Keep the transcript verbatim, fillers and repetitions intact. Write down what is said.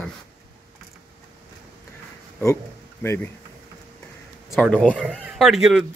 Oh, maybe. It's hard to hold. Hard to get a